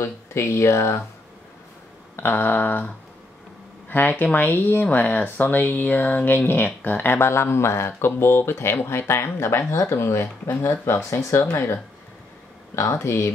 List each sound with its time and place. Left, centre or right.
0.0 s speech: left
2.1 s speech: left
3.9 s speech: left